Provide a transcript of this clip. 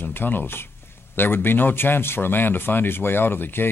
And tunnels. There would be no chance for a man to find his way out of the cave.